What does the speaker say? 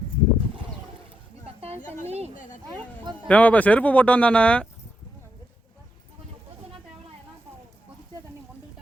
ஏன் பாப்பா செருப்பு போட்டு வந்தானே?